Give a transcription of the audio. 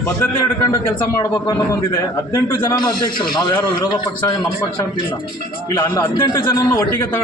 ಬದ್ಧತೆ ಹಿಡ್ಕೊಂಡು ಕೆಲಸ ಮಾಡಬೇಕು ಅನ್ನೋದೊಂದಿದೆ. 18 ಜನನೂ ಅಧ್ಯಕ್ಷರು. ನಾವು ಯಾರು ವಿರೋಧ ಪಕ್ಷ, ನಮ್ಮ ಪಕ್ಷ ಅಂತಿಲ್ಲ. ಇಲ್ಲ, 18 ಜನನು ಒಟ್ಟಿಗೆ.